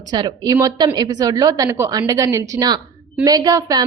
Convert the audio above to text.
ఈ మొత్తం ఎపిసోడ్లో తనకు అండగా నిలిచిన మెగా.